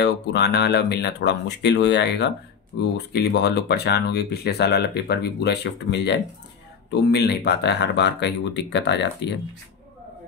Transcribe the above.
वो पुराना वाला मिलना थोड़ा मुश्किल हो जाएगा, वो उसके लिए बहुत लोग परेशान हो गए, पिछले साल वाला पेपर भी पूरा शिफ्ट मिल जाए तो मिल नहीं पाता है, हर बार का ही वो दिक्कत आ जाती है।